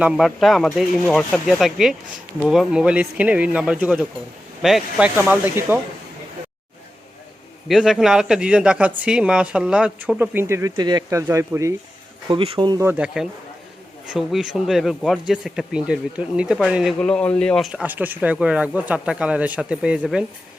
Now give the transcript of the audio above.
নাম্বারটা আমাদের imo WhatsApp দেওয়া থাকবে মোবাইল স্ক্রিনে, ওই নাম্বার যোগাযোগ করুন। ভাই, কয়েকটা মাল দেখি তো। বেশ, এখন আরেকটা ডিজাইন দেখাচ্ছি। মাশাল্লাহ, ছোট প্রিন্টের ভিতরে একটা জয়পুরি, খুবই সুন্দর দেখেন, খুবই সুন্দর এবং গর্জিয়াস একটা প্রিন্টের ভিতর নিতে পারেন। এগুলো অনলি 800 টাকা করে রাখবো, চারটা কালারের সাথে পেয়ে যাবেন।